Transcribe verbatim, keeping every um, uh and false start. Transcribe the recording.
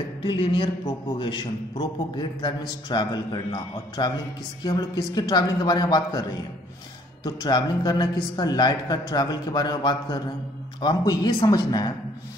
Rectilinear propagation, propagate that means travel करना, और travelling किसकी, हम लोग किसके ट्रैवलिंग के बारे में बात कर रहे हैं, तो ट्रैवलिंग करना किसका, लाइट का ट्रैवल के बारे में बात कर रहे हैं। अब हमको ये समझना है।